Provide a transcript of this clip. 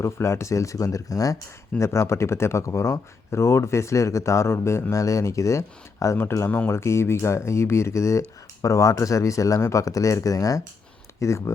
ஒரு ஃப்ளாட்டு சேல்ஸுக்கு வந்திருக்குங்க. இந்த ப்ராப்பர்ட்டி பற்றி பார்க்க போகிறோம். ரோடு ஃபேஸ்லேயே இருக்குது, தார் ரோடு மேலேயே நிற்கிது. அது மட்டும் இல்லாமல் உங்களுக்கு இபி இருக்குது, அப்புறம் வாட்டர் சர்வீஸ் எல்லாமே பக்கத்துலேயே இருக்குதுங்க. இதுக்கு.